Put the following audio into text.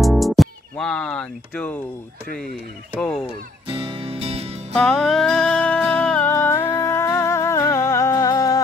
1 2 3 4।